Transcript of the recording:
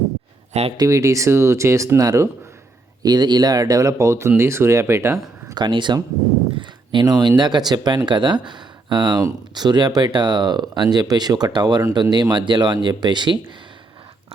Activities చేస్తున్నారు. ఇది ఇలా డెవలప్ అవుతుంది సూర్యాపేట. కనీసం నేను ఇందాక చెప్పాను కదా, సూర్యాపేట అని చెప్పేసి ఒక టవర్ ఉంటుంది మధ్యలో అని చెప్పేసి.